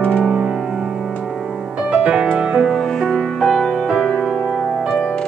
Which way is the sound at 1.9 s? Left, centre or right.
Centre.